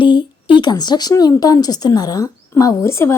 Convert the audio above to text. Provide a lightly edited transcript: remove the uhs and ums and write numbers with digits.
ఈ కన్స్ట్రక్షన్ ఏమిటా అని చూస్తున్నారా? మా ఊరి శివారు.